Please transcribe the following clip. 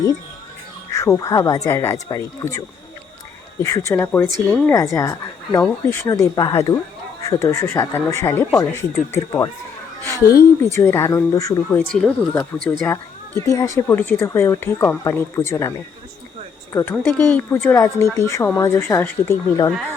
শোভাবাজার রাজবাড়ির পুজো। এর সূচনা করেছিলেন রাজা নবকৃষ্ণদেব বাহাদুর 1757 সালে পলাশির যুদ্ধের পর। সেই বিজয়ের আনন্দ শুরু হয়েছিল দুর্গাপুজো, যা ইতিহাসে পরিচিত হয়ে ওঠে কোম্পানির পুজো নামে। প্রথম থেকে এই পুজো রাজনীতি, সমাজ ও সাংস্কৃতিক মিলন।